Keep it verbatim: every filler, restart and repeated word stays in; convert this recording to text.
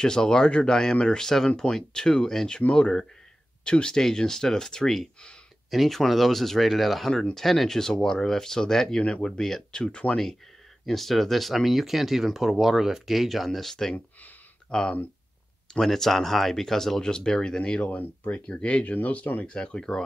Which is a larger diameter seven point two inch motor, two stage instead of three. And each one of those is rated at a hundred and ten inches of water lift, so that unit would be at two twenty instead of this. I mean, you can't even put a water lift gauge on this thing um, when it's on high, because it'll just bury the needle and break your gauge, and those don't exactly grow.